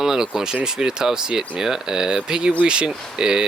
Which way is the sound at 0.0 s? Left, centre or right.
Centre.